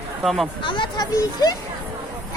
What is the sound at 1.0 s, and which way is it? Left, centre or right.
Speech, left.